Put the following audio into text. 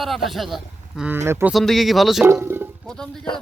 28,000। প্রথম দিকে কি ভালো ছিল? প্রথম দিকে।